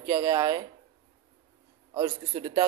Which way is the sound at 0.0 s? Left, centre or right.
Centre.